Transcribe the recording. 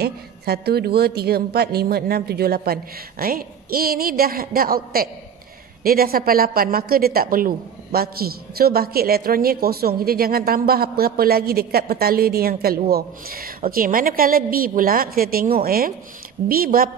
1, 2, 3, 4, 5, 6, 7, 8. A ni dah oktet. Dia dah sampai 8, maka dia tak perlu baki. So baki elektronnya kosong. Kita jangan tambah apa-apa lagi dekat petala dia yang keluar. Okey, manakala B pula kita tengok. B berapa?